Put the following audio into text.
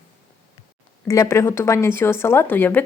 Для приготування цього салату я